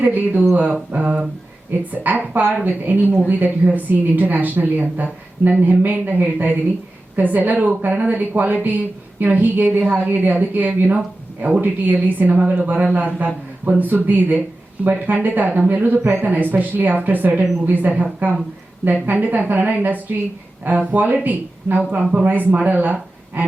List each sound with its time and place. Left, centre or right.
0.0 s a woman's voice: right
1.9 s a woman's voice: right